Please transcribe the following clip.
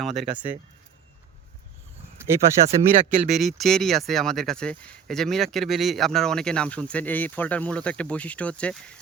আমাদের কাছে। এই পাশে আছে মিরাক্কেল বেরি, চেরি আছে আমাদের কাছে। এই যে মিরাক্কেল বেরি আপনারা অনেকে নাম শুনছেন। এই ফলটার মূলত একটা বৈশিষ্ট্য হচ্ছে